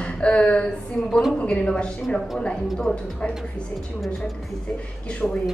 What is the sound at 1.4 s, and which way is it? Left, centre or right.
A woman's voice, centre.